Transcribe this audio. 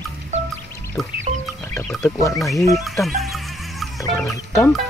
Tuh, ada bebek warna hitam. Ada warna hitam.